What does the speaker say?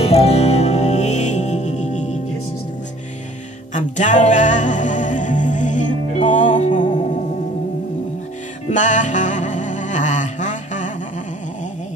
I'm downright on my.